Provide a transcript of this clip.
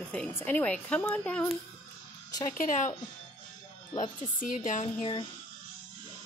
Things. Anyway, come on down, check it out. Love to see you down here.